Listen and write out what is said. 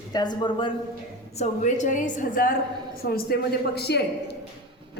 त्याचबरोबर 44,000 संस्थेमध्ये पक्षी आहेत.